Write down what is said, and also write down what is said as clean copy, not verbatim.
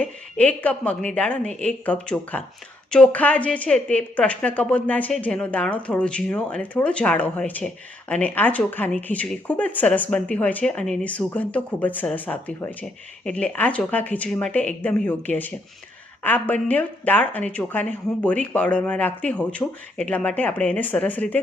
1 cup મગની દાળ અને 1 cup ચોખા. ચોખા જે છે તે કૃષ્ણ કમોદના છે, જેનો દાણો થોડો ઝીણો અને થોડો જાડો હોય છે અને આ ચોખાની ખીચડી ખૂબ જ સરસ બનતી હોય છે અને એની સુગંધ તો ખૂબ જ સરસ આવતી હોય છે, એટલે આ ચોખા ખીચડી માટે એકદમ યોગ્ય છે. આ બંને દાળ અને ચોખાને હું બોરિક પાવડરમાં રાખતી હોઉં છું, એટલા માટે આપણે એને સરસ રીતે.